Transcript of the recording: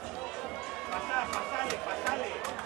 Pasá, pasale, pasale.